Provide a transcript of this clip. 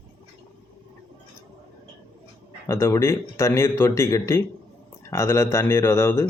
மற்றபடி தண்ணீர் தொட்டி கட்டி அதில் தண்ணீர், அதாவது.